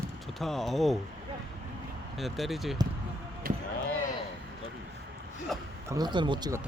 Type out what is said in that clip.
좋다. 어우. 그냥 때리지. 아, 까비. 방금 전에 못 찍었다.